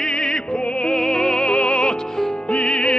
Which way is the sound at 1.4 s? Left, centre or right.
Left.